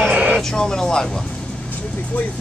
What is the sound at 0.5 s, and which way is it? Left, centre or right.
Speech, centre.